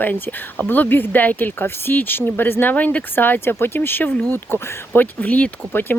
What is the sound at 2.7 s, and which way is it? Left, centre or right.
Speech, centre.